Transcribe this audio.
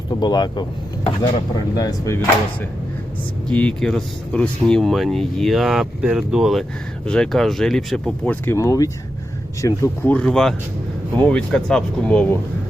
Балакав. Зараз проглядаю свої відоси. Скільки русні в мене, я пердоле. Вже кажу, вже ліпше по-польськи мовить, чим ту курва мовить кацапську мову.